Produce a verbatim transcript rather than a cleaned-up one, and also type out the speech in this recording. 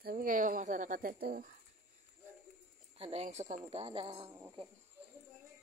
Tapi kayak masyarakatnya tuh ada yang suka begadang mungkin.